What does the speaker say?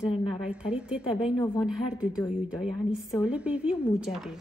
Generatorî tête beyna van her du dayû de yanî salibê vî û mucebê.